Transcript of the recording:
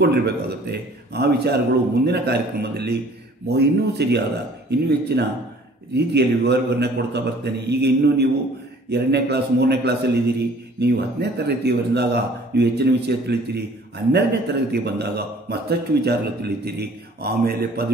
ತಿಳ್ಕೊಂಡಿರ್ಬೇಕಾಗುತ್ತೆ. ಆ ವಿಚಾರಗಳು ಮುಂದಿನ ಕಾರ್ಯಕ್ರಮದಲ್ಲಿ ಇನ್ನೂ ಸರಿಯಾದ, ಇನ್ನೂ ಹೆಚ್ಚಿನ ರೀತಿಯಲ್ಲಿ ವಿವರಣೆ ಕೊಡ್ತಾ ಬರ್ತೇನೆ. ಈಗ ಇನ್ನೂ ನೀವು 2ನೇ ಕ್ಲಾಸ್ 3ನೇ ಕ್ಲಾಸಲ್ಲಿದ್ದೀರಿ. ನೀವು 10ನೇ ತರಗತಿಗೆ ಬಂದಾಗ ನೀವು ಹೆಚ್ಚಿನ ವಿಷಯ ತಿಳಿತೀರಿ. 12ನೇ ತರಗತಿಗೆ ಬಂದಾಗ ಮತ್ತಷ್ಟು ವಿಚಾರಗಳು ತಿಳಿತೀರಿ. ಆಮೇಲೆ ಪದವಿ.